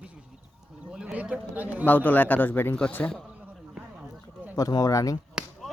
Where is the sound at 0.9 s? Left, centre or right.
Centre.